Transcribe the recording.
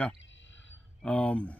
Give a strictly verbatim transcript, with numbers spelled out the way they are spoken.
Um,